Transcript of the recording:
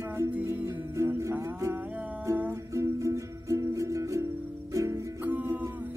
Mati yang ada. Ku.